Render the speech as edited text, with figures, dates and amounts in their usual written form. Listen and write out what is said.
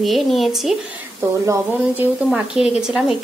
ধুয়ে নিয়েছি। তো লবণ যেহেতু মাখিয়ে রেখেছিলাম, একটু।